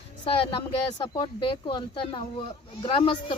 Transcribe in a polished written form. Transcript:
ನಮಗೆ ಸಪೋರ್ಟ್ ಬೇಕು ಅಂತ ನಾವು ಗ್ರಾಮಸ್ಥರು.